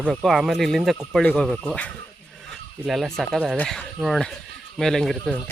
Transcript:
ಹೋಗ್ಬೇಕು, ಆಮೇಲೆ ಇಲ್ಲಿಂದ ಕುಪ್ಪಳ್ಳಿಗೆ ಹೋಗ್ಬೇಕು. ಇಲ್ಲೆಲ್ಲ ಸಖತ್ತಾಗಿದೆ, ನೋಡೋಣ ಮೇಲೆ ಹೆಂಗಿರ್ತದೆ ಅಂತ.